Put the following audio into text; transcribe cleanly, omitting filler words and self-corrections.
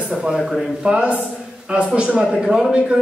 استفاده کنیم. پس از پشت ما تکرار می‌کنیم.